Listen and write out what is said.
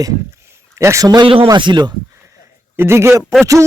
এক সময় এরকম আসিল, এদিকে প্রচুর।